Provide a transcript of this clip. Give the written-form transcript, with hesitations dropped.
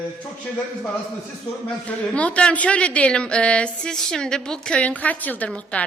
Çok şeylerimiz var aslında, siz sorun ben söyleyeyim. Muhtarım şöyle diyelim, siz şimdi bu köyün kaç yıldır muhtarlığını